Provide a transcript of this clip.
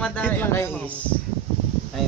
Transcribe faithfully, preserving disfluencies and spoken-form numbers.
Madami kay is. Ay,